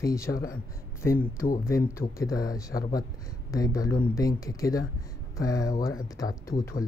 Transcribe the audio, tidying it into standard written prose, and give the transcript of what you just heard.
في فيمتو كده شربات بيبقى لون pink كده، فورق بتاع التوت ولا.